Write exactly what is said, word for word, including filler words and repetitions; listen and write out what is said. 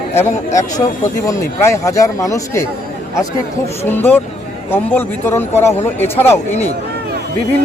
এবং একশো প্রতিবন্ধী, প্রায় হাজার মানুষকে আজকে খুব সুন্দর কম্বল বিতরণ করা হলো। এছাড়াও ইনি বিভিন্ন।